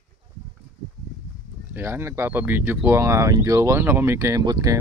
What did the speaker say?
Ayan, nagpapabideo po ang aking jowa na kumikembot.